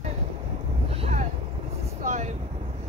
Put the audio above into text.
Okay, this is fine.